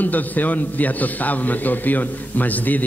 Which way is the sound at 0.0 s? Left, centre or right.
Left.